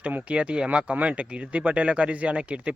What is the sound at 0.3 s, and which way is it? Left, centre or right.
Speech, right.